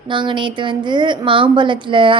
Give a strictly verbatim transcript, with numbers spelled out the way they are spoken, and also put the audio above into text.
நாங்கள் நேற்று வந்து மாம்பழத்தில்.